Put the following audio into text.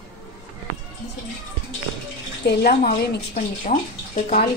இப்போ எல்லா மாவையும் மிக்ஸ் பண்ணிட்டோம். இப்போ.